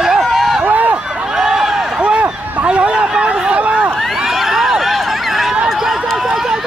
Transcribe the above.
走啊！走啊！埋去啊！幫手啊！